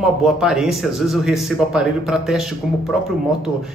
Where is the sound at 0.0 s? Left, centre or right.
Centre.